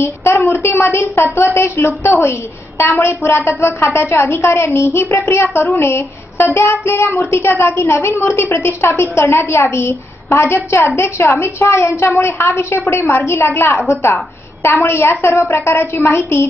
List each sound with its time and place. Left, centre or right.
0.0 s child singing: left
4.6 s child singing: left